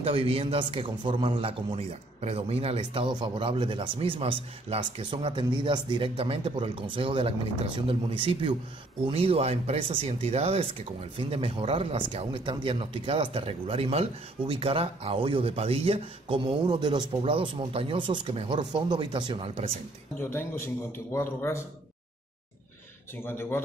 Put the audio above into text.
Viviendas que conforman la comunidad. Predomina el estado favorable de las mismas, las que son atendidas directamente por el Consejo de la Administración del municipio, unido a empresas y entidades que con el fin de mejorar las que aún están diagnosticadas de regular y mal, ubicará a Hoyo de Padilla como uno de los poblados montañosos que mejor fondo habitacional presente. Yo tengo 54 casas, 54.